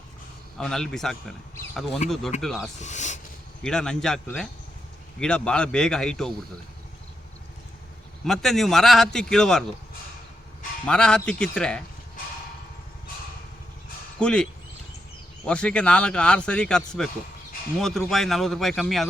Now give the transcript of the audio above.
ಅವನಲ್ಲಿ ಬಿಸಾಕ್ತಾನೆ. ಅದು ಒಂದು ದೊಡ್ಡ ಲಾಸು. ಗಿಡ ನಂಜಾಗ್ತದೆ, ಗಿಡ ಭಾಳ ಬೇಗ ಹೈಟ್ ಹೋಗ್ಬಿಡ್ತದೆ. ಮತ್ತು ನೀವು ಮರ ಹತ್ತಿ ಕೀಳಬಾರ್ದು. ಮರ ಹತ್ತಿ ಕಿತ್ತರೆ ಕೂಲಿ ವರ್ಷಕ್ಕೆ 4-6 ಸರಿ ಕತ್ತಿಸ್ಬೇಕು. 30 ರೂಪಾಯಿ 40 ರೂಪಾಯಿ ಕಮ್ಮಿ ಅದು.